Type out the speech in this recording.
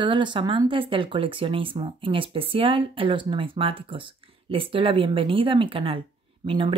Todos los amantes del coleccionismo, en especial a los numismáticos. Les doy la bienvenida a mi canal. Mi nombre